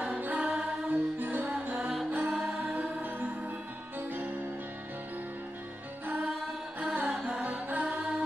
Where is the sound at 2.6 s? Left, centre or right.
Right.